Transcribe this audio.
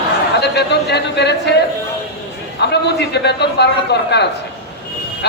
তাদের বেতন যেহেতু বেড়েছে, আমরা বুঝি যে বেতন বাড়ানোর দরকার আছে।